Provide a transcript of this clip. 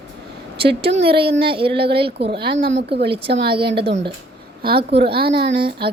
ചുറ്റും നിറയുന്ന ഇരുളുകളിൽ ഖുർആൻ നമുക്ക് വെളിച്ചമാകേണ്ടതുണ്ട്. ആ ഖുർആനാണ്.